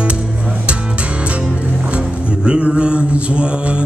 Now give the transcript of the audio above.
The river runs wide.